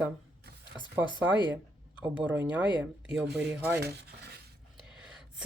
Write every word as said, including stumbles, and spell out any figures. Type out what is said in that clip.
Спасає, обороняє і оберігає.